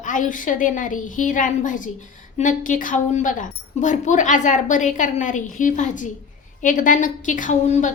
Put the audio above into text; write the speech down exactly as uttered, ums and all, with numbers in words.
आयुष्य देणारी ही रानभाजी नक्की खाऊन बघा. भरपूर आजार बरे करणारी ही भाजी एकदा नक्की खाऊन बघा.